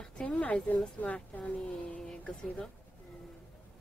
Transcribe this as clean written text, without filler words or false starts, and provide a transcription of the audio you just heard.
نختم عايزين نسمع تاني قصيدة.